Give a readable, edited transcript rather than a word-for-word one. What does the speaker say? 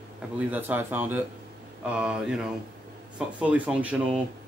I believe that's how I found it. You know, fully functional.